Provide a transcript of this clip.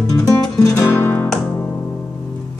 (no speech)